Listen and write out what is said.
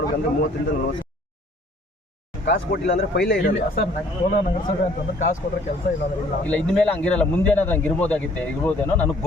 ಅಂದ್ರೆ 30ರಿಂದ 40 ಕಾಸು ಕೊಟ್ಟಿಲ್ಲ ಅಂದ್ರೆ ಫೈಲೇ ಇರಲ್ಲ. ಸರ್, ಕೋಲಾರ ನಗರಸಭೆ ಅಂತಂದ್ರೆ ಕಾಸು ಕೊಟ್ರೆ ಕೆಲಸ ಇಲ್ಲ ಅಂದ್ರೆ ಇಲ್ಲ. ಇಲ್ಲ, ಇನ್ಮೇಲೆ ಹಂಗಿರಲ್ಲ. ಮುಂದೆ ಏನಾದ್ರು ಹಂಗೆ ಇರ್ಬೋದಾಗಿತ್ತೆ, ಇರ್ಬೋದೇನೋ ನನಗೆ.